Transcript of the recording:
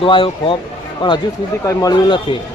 નોંધવાયો form, પણ હજુ સુધી કંઈ મળ્યું નથી.